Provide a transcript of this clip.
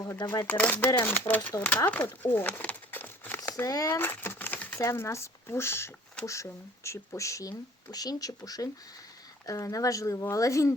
Давайте роздеремо просто отак от. О, це в нас пушин чи пушін. Пушін чи пушин. Неважливо, але він.